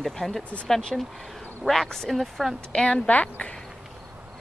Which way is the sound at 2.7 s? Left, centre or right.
Left.